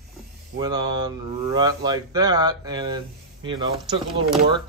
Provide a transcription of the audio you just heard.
Went on right like that, and you know, took a little work.